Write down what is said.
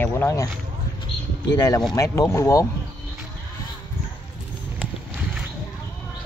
Của nó nha. Dưới đây là 1m44.